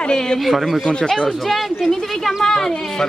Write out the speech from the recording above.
Faremo i conti a È casa. urgente, mi deve chiamare.